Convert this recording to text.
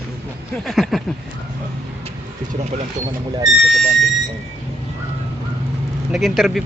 Picturean ko lang itong ano mula rito sa vantage point. Nag-interview.